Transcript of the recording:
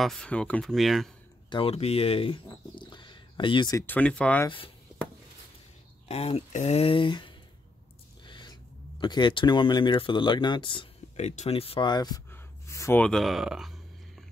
Off, it will come from here. That would be I use a 25 and a, okay, 21 millimeter for the lug nuts, a 25 for the